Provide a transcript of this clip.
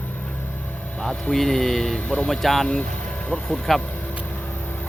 ป๋าทุยนี่บรมอาจารย์รถขุดครับ